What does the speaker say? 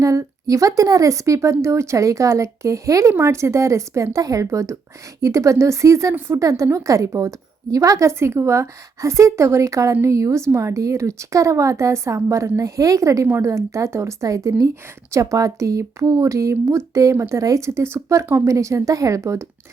ಇವತ್ತಿನ ರೆಸಿಪಿ ಬಂದು ಚಳಿಗಾಲಕ್ಕೆ ಹೇಳಿ ಮಾಡಿಸಿದ ರೆಸಿಪಿ ಅಂತ ಹೇಳ್ಬೋದು. ಇದು ಬಂದು ಸೀಸನ್ ಫುಡ್ ಅಂತಲೂ ಕರಿಬೋದು. ಇವಾಗ ಸಿಗುವ ಹಸಿ ತೊಗರಿಕಾಳನ್ನು ಯೂಸ್ ಮಾಡಿ ರುಚಿಕರವಾದ ಸಾಂಬಾರನ್ನು ಹೇಗೆ ರೆಡಿ ಮಾಡೋದು ಅಂತ ತೋರಿಸ್ತಾ ಇದ್ದೀನಿ. ಚಪಾತಿ, ಪೂರಿ, ಮುದ್ದೆ ಮತ್ತು ರೈಸ್ ಜೊತೆ ಸೂಪರ್ ಕಾಂಬಿನೇಷನ್ ಅಂತ ಹೇಳ್ಬೋದು.